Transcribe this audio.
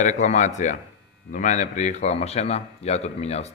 Рекламація. До мене приїхала машина, я тут міняв.